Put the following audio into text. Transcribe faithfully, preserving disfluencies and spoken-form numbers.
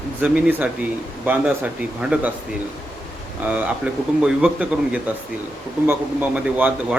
जमिनीसाठी, बांधासाठी भांडत असतील, आपले कुटुंब विभक्त करून घेत असतील, कुटुंबाकुटुंबामध्ये वाद वाढ.